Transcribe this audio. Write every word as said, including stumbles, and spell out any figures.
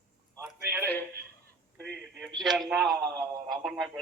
ಆತ್ಮೀಯರೇ, ಶ್ರೀ ಭೀಮಸಿ ಅಣ್ಣ ರಾಮಣ್ಣ.